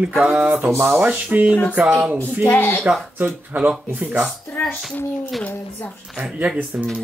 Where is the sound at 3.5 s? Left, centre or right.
Right.